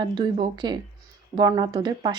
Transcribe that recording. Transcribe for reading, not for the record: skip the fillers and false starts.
দুই বউকে বর্ণাঢ্যদের পাশে।